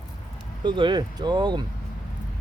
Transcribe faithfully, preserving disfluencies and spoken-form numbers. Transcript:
흙을 조금.